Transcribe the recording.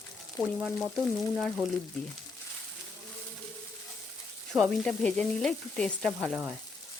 পরিমাণ মতো নুন আর হলুদ দিয়ে। সোয়াবিনটা ভেজে নিলে একটু টেস্টটা ভালো হয়।